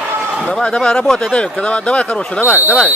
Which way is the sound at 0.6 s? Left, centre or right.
Centre.